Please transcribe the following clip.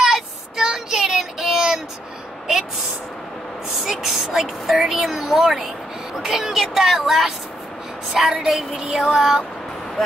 Guys, Stone Jaden, and it's 6:30 in the morning. We couldn't get that last Saturday video out.